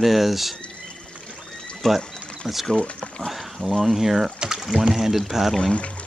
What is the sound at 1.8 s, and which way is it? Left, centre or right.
Speech, centre.